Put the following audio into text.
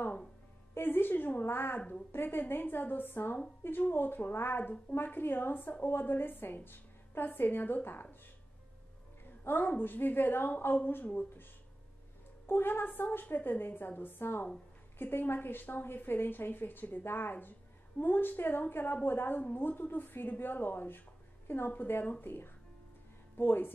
Existe de um lado pretendentes à adoção e de um outro lado uma criança ou adolescente para serem adotados. Ambos viverão alguns lutos. Com relação aos pretendentes à adoção, que têm uma questão referente à infertilidade, muitos terão que elaborar o luto do filho biológico, que não puderam ter, pois